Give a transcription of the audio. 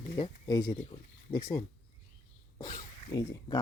দিয়ে এই যে দেখুন, দেখছেন, এই যে।